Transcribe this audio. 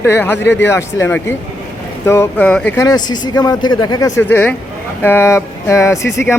হাজিরা দিয়ে আসছিলেন আর কি। তো এখানে সিসি ক্যামেরা থেকে দেখা গেছে যে সিসি ক্যামেরা।